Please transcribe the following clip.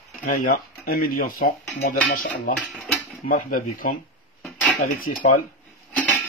هيا 1 مليون 100، موديل ما شاء الله. مرحبا بكم. هذه تيفال.